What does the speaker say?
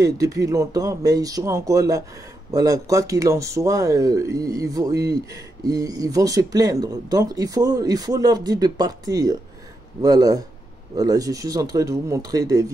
Depuis longtemps, mais ils sont encore là. Voilà, quoi qu'il en soit, ils vont se plaindre. Donc, il faut leur dire de partir. Voilà, je suis en train de vous montrer des